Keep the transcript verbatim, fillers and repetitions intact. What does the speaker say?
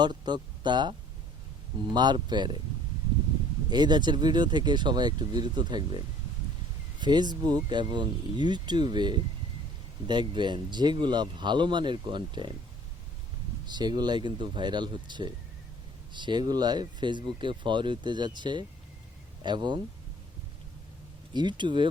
তক্তা মার পেরে। এই ধাঁচের ভিডিও থেকে সবাই একটু বিরত থাকবেন। ফেসবুক এবং ইউটিউবে দেখবেন যেগুলা ভালো মানের কন্টেন্ট সেগুলাই কিন্তু ভাইরাল হচ্ছে, সেগুলাই ফেসবুকে ফর হতে যাচ্ছে এবং ইউটিউবে।